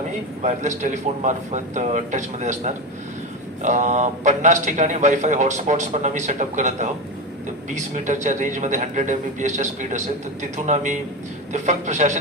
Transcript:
आम्ही wireless telephone मार्फत टचमध्ये असणार. 50 ठिकाणी वायफाय हॉटस्पॉट्स पण आम्ही सेटअप करत आहोत. ते 20 मीटरच्या रेंजमध्ये 100 Mbpsच्या स्पीड असेल, तर तिथून आम्ही ते फक्त प्रशासन.